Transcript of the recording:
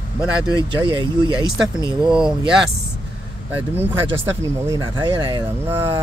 Bữa nay tôi trở về vui vẻ Stephanie luôn. Yes. Tại tôi muốn khoe cho Stephanie Molina thấy cái này lận.